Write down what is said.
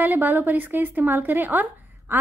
पहले बालों पर इसका इस्तेमाल करें और।